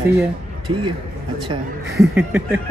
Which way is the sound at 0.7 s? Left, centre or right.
Right.